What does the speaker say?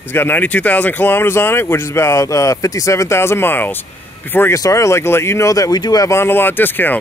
It's got 92,000 kilometers on it, which is about 57,000 miles. Before we get started, I'd like to let you know that we do have on-the-lot discount.